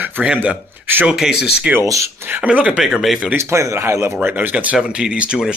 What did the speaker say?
for him to showcase his skills. I mean, look at Baker Mayfield. He's playing at a high level right now. He's got 7 TDs, 2